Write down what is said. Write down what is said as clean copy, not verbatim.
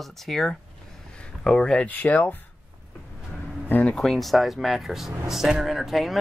Here, overhead shelf, and a queen size mattress. Center entertainment.